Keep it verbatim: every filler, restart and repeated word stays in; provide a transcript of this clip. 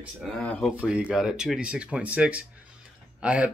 Uh, hopefully you got it. two eighty-six point six. I had